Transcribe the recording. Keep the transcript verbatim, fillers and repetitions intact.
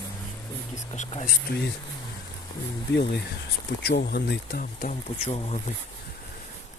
Якийсь кашкай стоїть. Він білий, щось почовганий, там, там почовганий.